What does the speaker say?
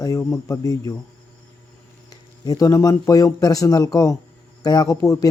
Ayaw magpa-video. Ito naman po yung personal ko. Kaya ko po.